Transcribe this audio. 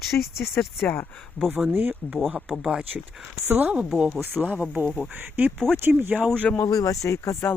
Чисті серця, бо вони Бога побачать. Слава Богу, слава Богу. І потім я вже молилася і казала.